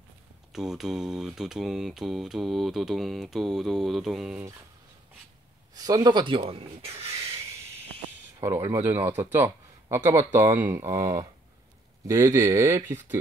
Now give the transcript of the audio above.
두두두둥 두두두둥 두두두둥. 썬더가디언. 바로 얼마 전에 나왔었죠. 아까 봤던 4대의 비스트.